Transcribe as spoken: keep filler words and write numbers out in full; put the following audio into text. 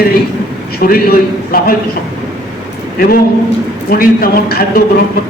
এই শরীর ওই লাফাইত শক্ত এবং উনি তেমন খাদ্য গ্রহণ করতে।